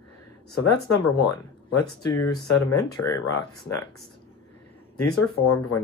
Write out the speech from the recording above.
So that's number one. Let's do sedimentary rocks next. These are formed when